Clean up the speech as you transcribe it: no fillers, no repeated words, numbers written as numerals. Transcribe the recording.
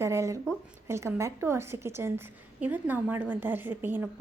ಎಲ್ಲರಿಗೂ welcome back to RC Kitchens. ಇವತ್ತು ನಾವು ಮಾಡುವಂಥ ರೆಸಿಪಿ ಏನಪ್ಪ.